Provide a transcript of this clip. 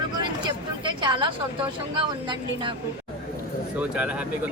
గురించి చెప్తుంటే చాలా సంతోషంగా ఉందండి నాకు. సో చాలా హ్యాపీగా.